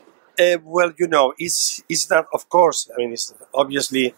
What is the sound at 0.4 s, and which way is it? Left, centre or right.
Speech, left.